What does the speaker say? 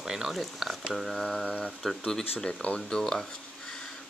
Okay na ulit. After 2 weeks ulit. Although, after,